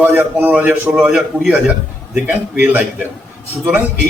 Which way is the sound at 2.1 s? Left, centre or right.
Right.